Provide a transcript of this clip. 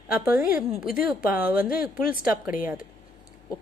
அப்போ இது வந்து புல் ஸ்டாப் கிடையாது.